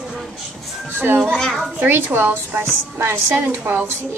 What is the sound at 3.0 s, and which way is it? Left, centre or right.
Speech, right.